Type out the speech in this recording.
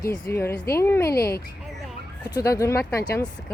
Gezdiriyoruz değil mi Melek? Evet. Kutuda durmaktan canı sıkıldı.